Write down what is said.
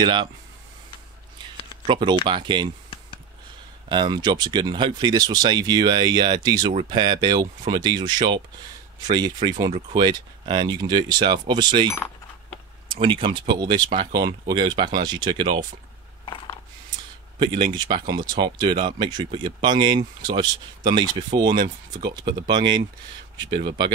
It up, drop it all back in. Jobs are good, and hopefully this will save you a diesel repair bill from a diesel shop, 300-400 quid, and you can do it yourself. Obviously, when you come to put all this back on, or goes back on as you took it off, put your linkage back on the top, do it up, make sure you put your bung in, because I've done these before and then forgot to put the bung in, which is a bit of a bugger.